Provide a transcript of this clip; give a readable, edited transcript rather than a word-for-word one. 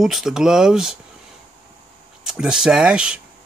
Boots, the gloves, the sash.